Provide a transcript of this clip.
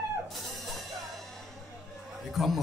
Wir kommen.